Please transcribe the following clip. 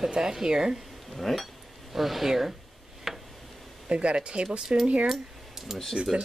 Put that here. All right. Or here. We've got a tablespoon here. Let me see the.